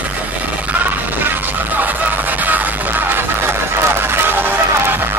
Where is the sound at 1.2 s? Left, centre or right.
Right.